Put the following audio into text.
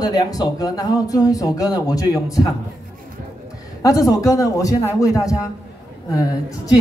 的两首歌，然后最后一首歌呢，我就用唱的。那这首歌呢，我先来为大家，介。